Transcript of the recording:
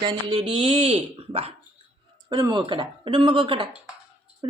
Lady വാ, ഒരു മുഖക്കട, ഒരു മുഖക്കട.